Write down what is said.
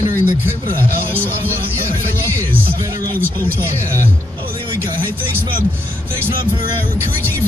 The kumara. Yeah, for years. I've had it wrong this whole time. Yeah. Oh, there we go. Hey, thanks, Mum. Thanks, Mum, for correcting.